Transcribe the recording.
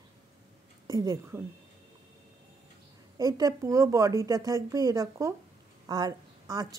এই দেখুন, এটা পুরো বডিটা থাকবে এরকম, আর আঁচল।